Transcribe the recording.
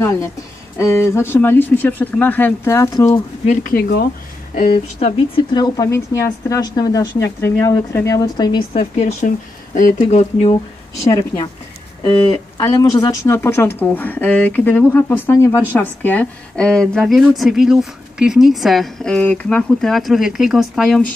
Zatrzymaliśmy się przed gmachem Teatru Wielkiego, przy tablicy, która upamiętnia straszne wydarzenia, które miały tutaj miejsce w pierwszym tygodniu sierpnia. Ale może zacznę od początku. Kiedy wybucha Powstanie Warszawskie, dla wielu cywilów piwnice gmachu Teatru Wielkiego stają